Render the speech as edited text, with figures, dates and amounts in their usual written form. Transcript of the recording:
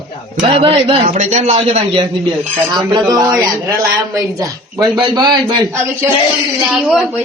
બસ બસ બસ. આપણે ક્યાં લાવશે તાન ગેસ ની બે? આપણે તો યાત્રા લાયા મઈ જા. બસ બસ બસ બસ. અમે.